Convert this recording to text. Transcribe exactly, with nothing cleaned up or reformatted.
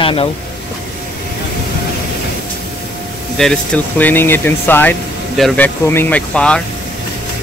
Channel. They're still cleaning it inside. They're vacuuming my car.